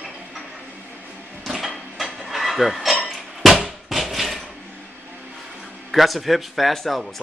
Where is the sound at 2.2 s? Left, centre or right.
Centre.